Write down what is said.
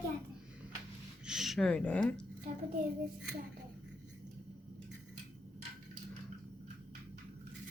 Geldi. Şöyle. Kapı devresi geldi.